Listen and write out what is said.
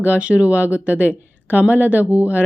ಶುರುವಾಗುತ್ತದೆ. ಕಮಲದ ಹೂ.